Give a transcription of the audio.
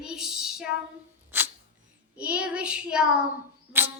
ఈ విషయం.